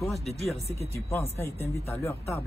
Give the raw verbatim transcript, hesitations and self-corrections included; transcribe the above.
Courage de dire ce que tu penses quand ils t'invitent à leur table.